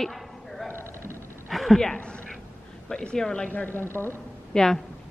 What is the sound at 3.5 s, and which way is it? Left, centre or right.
Speech, left.